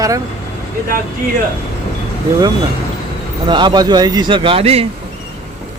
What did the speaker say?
કારણ? એ દાગજી છે. એવું એમ ને. અને આ બાજુ આવી ગઈ છે ગાડી.